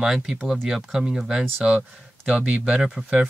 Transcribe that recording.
Remind people of the upcoming events so they'll be better prepared.